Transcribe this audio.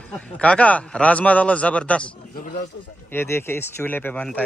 काका राजमा दाल जबरदस्त। ये देखिए इस चूल्हे पे बनता है।